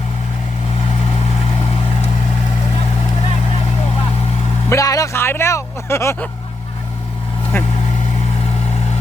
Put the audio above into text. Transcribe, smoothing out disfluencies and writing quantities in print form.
ไม่ได้แล้วขายไปแล้ว